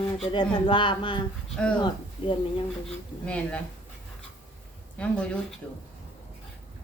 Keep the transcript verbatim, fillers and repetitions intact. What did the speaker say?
แต่เดือนธันวามา เออ ฮอดเดือนนี้ยังบ่หยุด แม่นเลย ยังบ่หยุดอยู่